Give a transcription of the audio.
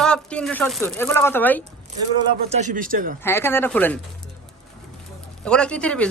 সব 370। এগুলো কত ভাই? এগুলো হলো আপনার 420 টাকা। হ্যাঁ, এখানে এটা খুলেন। এগুলো কি থ্রি পিস?